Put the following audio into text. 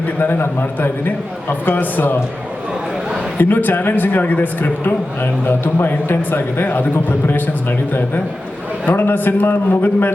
ಇಂದಾನೆ ನಾನು ಮಾಡ್ತಾ ಇದ್ದೀನಿ. ಅಫ್ಕೋರ್ಸ್ ಇನ್ನೂ ಚಾಲೆಂಜಿಂಗ್ ಆಗಿದೆ ಸ್ಕ್ರಿಪ್ಟು ಆ್ಯಂಡ್ ತುಂಬ ಇಂಟೆನ್ಸ್ ಆಗಿದೆ. ಅದಕ್ಕೂ ಪ್ರಿಪರೇಷನ್ಸ್ ನಡೀತಾ ಇದೆ. ನೋಡೋಣ, ಸಿನಿಮಾ ಮುಗಿದ ಮೇಲೆ.